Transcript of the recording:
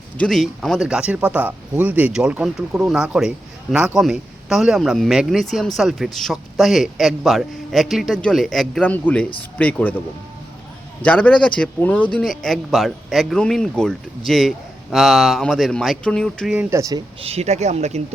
যদি আমাদের গাছের পাতা হলদে জল কন্ট্রোল করেও না কমে, তাহলে আমরা ম্যাগনেসিয়াম সালফেট সপ্তাহে একবার 1 লিটার জলে 1 গ্রাম গুলে স্প্রে করে দেবো। জারবেরা গাছে 15 দিনে একবার অ্যাগ্রোমিন গোল্ড যে আমাদের মাইক্রোনিউট্রিয়েন্ট আছে সেটাকে আমরা কিন্তু।